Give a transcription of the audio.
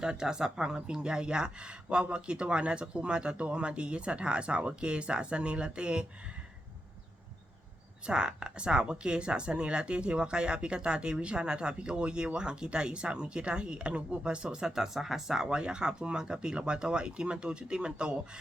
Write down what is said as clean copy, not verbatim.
Tañca sabbaṃ abhiññāya, vavakkhitvāna cakkhumā, tato āmantayi satthā, sāvake sāsane rate. Sāvake sāsane rate. Devakāyā abhikkantā, te vijānātha bhikkhavo, ye vohaṃ kittayissāmi, girāhi anupubbaso. Sattasahassā va yakkhā, bhummā kāpilavatthavā, iddhimanto jutimanto,